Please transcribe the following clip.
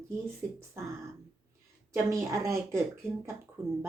23 จะมีอะไรเกิดขึ้นกับคุณ